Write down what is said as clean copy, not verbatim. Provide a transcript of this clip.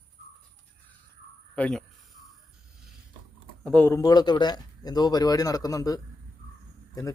കഴിഞ്ഞു. അപ്പോൾ ഉറുമ്പുകളൊക്കെ ഇവിടെ എന്തോ പരിപാടി നടക്കുന്നുണ്ട് എന്ന്.